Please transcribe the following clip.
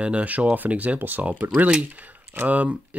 And show off an example solve. But really,